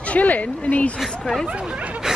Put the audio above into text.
Chilling and he's just crazy.